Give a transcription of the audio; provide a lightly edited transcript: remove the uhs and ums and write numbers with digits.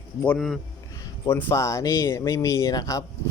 บนฝานี่ไม่มีนะครับ